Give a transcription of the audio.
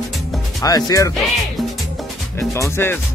Ah, es cierto. Sí. Entonces,